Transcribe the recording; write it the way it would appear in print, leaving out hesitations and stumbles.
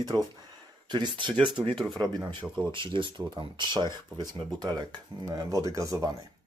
Litrów, czyli z 30 litrów robi nam się około 33, powiedzmy, butelek wody gazowanej.